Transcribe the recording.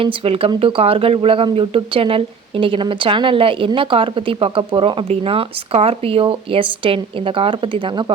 Friends, welcome to கார்கள் உலகம் YouTube channel. இன்றைக்கி நம்ம சேனலில் என்ன கார் பற்றி பார்க்க போகிறோம் அப்படின்னா, ஸ்கார்பியோ S10 இந்த கார் பற்றி தாங்க.